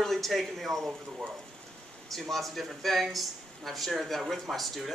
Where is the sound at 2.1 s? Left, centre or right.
Centre.